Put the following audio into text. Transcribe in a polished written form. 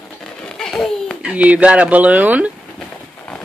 You got a balloon?